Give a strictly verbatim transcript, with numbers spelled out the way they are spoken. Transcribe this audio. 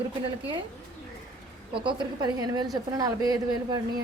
పిల్లలకి ఒక్కొక్కరికి పదిహేను వేలు చొప్పున నలభై ఐదు వేలు పడినాయి.